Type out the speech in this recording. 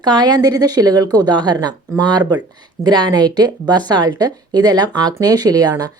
കായാന്തരിത ശിലകൾക്ക് ഉദാഹരണം marble, granite, basalt ഇതെല്ലാം ആഗ്നേയശിലയാണ്.